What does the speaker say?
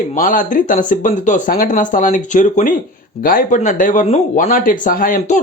మాలాద్రి తన సిబ్బందితో సంఘటనా స్థలానికి చేరుకుని గాయపడిన డ్రైవర్ను 108 సహాయంతో